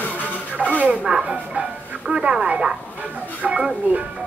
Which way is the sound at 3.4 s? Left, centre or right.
Centre.